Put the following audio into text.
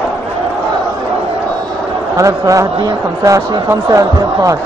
حلب صلاح الدين 25/5/2012.